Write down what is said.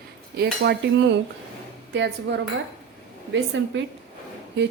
एक वाटी मूग, त्याचबरोबर बेसन पीठ हे.